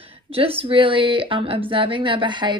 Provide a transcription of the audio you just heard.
Just really observing their behavior.